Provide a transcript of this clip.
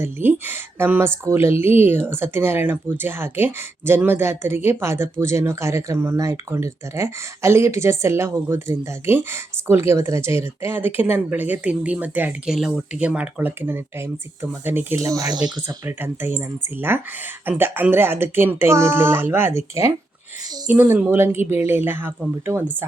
ಅಲ್ಲಿ ನಮ್ಮ ಸ್ಕೂಲಲ್ಲಿ ಸತ್ಯನಾರಾಯಣ ಪೂಜೆ ಹಾಗೆ ಜನ್ಮದಾತರಿಗೆ ಪಾದಪೂಜೆ ಅನ್ನೋ ಕಾರ್ಯಕ್ರಮವನ್ನು ಇಟ್ಕೊಂಡಿರ್ತಾರೆ. ಅಲ್ಲಿಗೆ ಟೀಚರ್ಸ್ ಎಲ್ಲ ಹೋಗೋದ್ರಿಂದಾಗಿ ಸ್ಕೂಲ್ಗೆ ಅವತ್ತು ರಜೆ ಇರುತ್ತೆ. ಅದಕ್ಕೆ ನಾನು ಬೆಳಗ್ಗೆ ತಿಂಡಿ ಮತ್ತು ಅಡುಗೆ ಎಲ್ಲ ಒಟ್ಟಿಗೆ ಮಾಡ್ಕೊಳ್ಳೋಕ್ಕೆ ನನಗೆ ಟೈಮ್ ಸಿಕ್ತು. ಮಗನಿಗೆಲ್ಲ ಮಾಡಬೇಕು ಸಪ್ರೇಟ್ ಅಂತ ಏನು ಅನಿಸಿಲ್ಲ ಅಂತ, ಅಂದರೆ ಅದಕ್ಕೇನು ಟೈಮ್ ಇರಲಿಲ್ಲ ಅಲ್ವಾ, ಅದಕ್ಕೆ. ಇನ್ನು ನಾನು ಮೂಲಂಗಿ ಬೇಳೆ ಎಲ್ಲ ಹಾಕೊಂಡ್ಬಿಟ್ಟು ಒಂದು.